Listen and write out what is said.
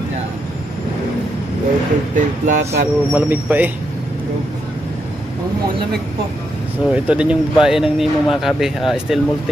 So malamig pa eh. Oo, ang lamig po. So ito din yung babae ng Nemo, mga kahabi, steel multi.